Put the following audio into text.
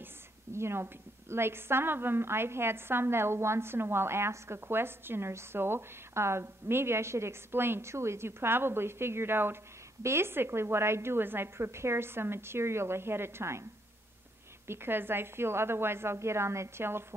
You know, like some of them, I've had some that'll once in a while ask a question or so. Maybe I should explain too, is you probably figured out basically what I do is I prepare some material ahead of time because I feel otherwise I'll get on the telephone.